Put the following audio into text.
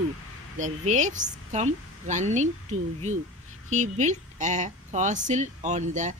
The waves come running to you. He built a castle on the